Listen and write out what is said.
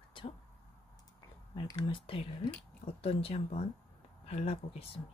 그쵸? 말구물 스타일을 어떤지 한번 발라보겠습니다.